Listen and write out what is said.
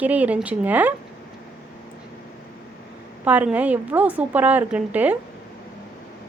கீரை இருந்துச்சுங்க. பாருங்கள் எவ்வளோ சூப்பராக இருக்குன்ட்டு.